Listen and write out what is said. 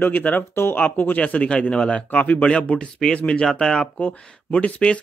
की तरफ तो आपको कुछ ऐसा दिखाई देने वाला है। काफ़ी बढ़िया बूट स्पेस मिल जाता है आपको। Boot space.